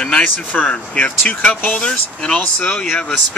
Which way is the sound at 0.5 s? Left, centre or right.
Left.